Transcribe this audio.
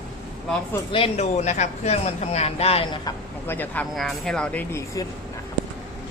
ลองฝึกเล่นดูนะครับ เครื่องมันทำงานได้นะครับ มันก็จะทำงานให้เราได้ดีขึ้นนะครับ